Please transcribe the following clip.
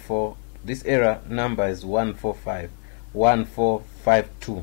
This error number is 145 1452.